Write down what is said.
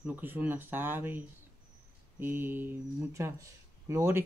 Lo que son las aves, y muchas flores.